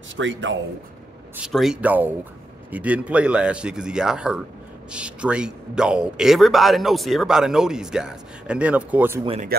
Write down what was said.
Straight dog. Straight dog. He didn't play last year because he got hurt. Straight dog. Everybody knows. See, everybody know these guys. And then, of course, we went and got